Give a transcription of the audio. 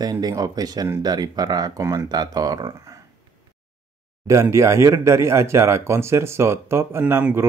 Standing ovation dari para komentator. Dan di akhir dari acara konser show top 6 grup.